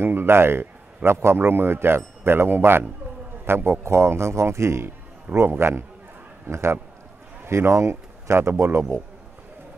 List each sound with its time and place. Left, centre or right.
0.0 s a man's voice: right
3.8 s speech: right
5.3 s a man's voice: right